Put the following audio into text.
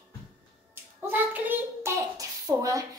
Well, that's gonna be it for